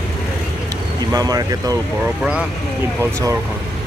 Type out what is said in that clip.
ইমা মাৰ্কেটৰ ওপৰৰ পৰা ইম্ফল চহৰখন।